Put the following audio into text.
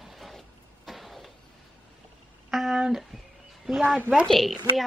And we are ready. We